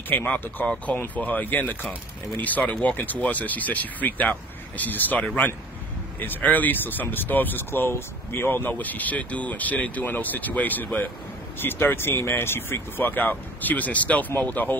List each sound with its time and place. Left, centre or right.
0.1 s speech: left